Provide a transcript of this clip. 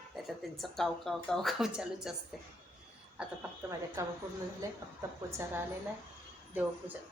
नाही तर त्यांचं काव काव काव काव चालूच असते. आता फक्त माझे कामं पूर्ण झाले, फक्त पोचा राहिलेला आहे, देवपूजा.